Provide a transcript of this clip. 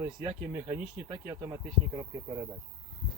Як і механічні, так і автоматичні коробки передач.